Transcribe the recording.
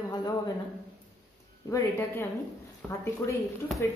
ভালো হবে না। এবার এটাকে আমি হাতে করে একটু ফেটে।